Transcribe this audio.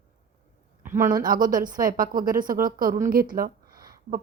म्हणून अगोदर स्वयंपाक वगैरे सगळं करून घेतलं.